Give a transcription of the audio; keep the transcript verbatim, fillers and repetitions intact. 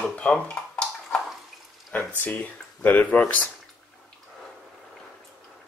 The pump and see that it works.